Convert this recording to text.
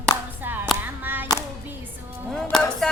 ગૌશાળામાં ઊભી છું. હું.